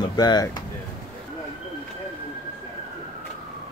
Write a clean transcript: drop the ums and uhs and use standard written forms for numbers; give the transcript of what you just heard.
The back.